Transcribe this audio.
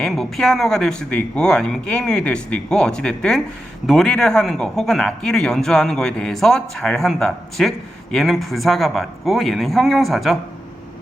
뭐 피아노가 될 수도 있고 아니면 게임이 될 수도 있고 어찌됐든 놀이를 하는 거 혹은 악기를 연주하는 거에 대해서 잘한다. 즉 얘는 부사가 맞고 얘는 형용사죠.